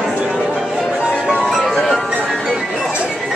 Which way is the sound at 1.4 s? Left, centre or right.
Centre.